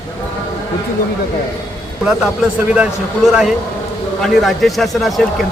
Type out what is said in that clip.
पुढची भूमिका काय आहे? मुळात आपलं संविधान सेक्युलर आहे आणि राज्य शासन असेल, केंद्र.